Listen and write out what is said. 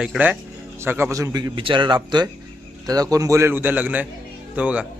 इकडे आहे. सकाळपासून बिचारा राबतोय. त्याचा कोण बोलेल उद्या लग्न आहे तो बघा.